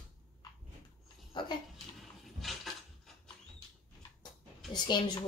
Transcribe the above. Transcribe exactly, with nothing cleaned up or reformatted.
Okay. This game's